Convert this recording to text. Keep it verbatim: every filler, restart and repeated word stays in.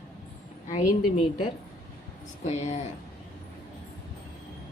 ஐந்து metre square.